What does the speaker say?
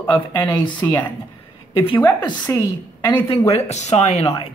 Of NaCN. If you ever see anything with cyanide,